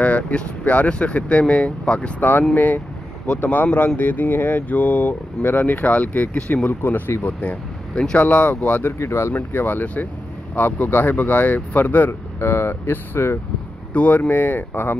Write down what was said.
इस प्यारे से ख़ित्ते में, पाकिस्तान में वो तमाम रंग दे दिए हैं जो मेरा नहीं ख़्याल कि किसी मुल्क को नसीब होते हैं। तो इंशाअल्लाह ग्वादर की डेवलपमेंट के हवाले से आपको गाहे बगाहे फ़र्दर इस टूर में हम।